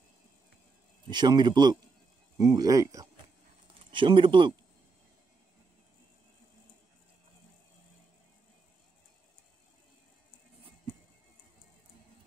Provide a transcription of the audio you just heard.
Show me the blue. Ooh, there you go. Show me the blue.